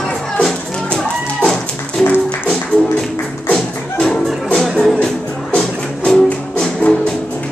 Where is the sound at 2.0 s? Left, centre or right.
Centre.